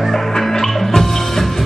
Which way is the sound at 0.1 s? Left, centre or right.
Centre.